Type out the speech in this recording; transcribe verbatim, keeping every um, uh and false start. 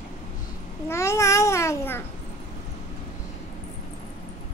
Na na na na.